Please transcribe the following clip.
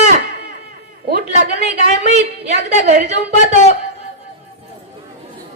उठला का नाही काय माहित, एकदा घरी जाऊन पाहतो.